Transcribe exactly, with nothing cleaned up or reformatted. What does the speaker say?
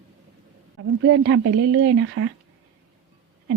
เพื่อนๆทำไปเรื่อยๆนะคะ